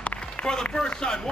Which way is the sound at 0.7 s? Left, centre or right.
Centre.